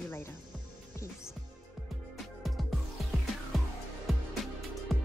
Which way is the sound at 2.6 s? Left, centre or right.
Centre.